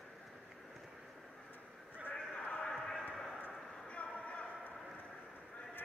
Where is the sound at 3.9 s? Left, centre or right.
Left.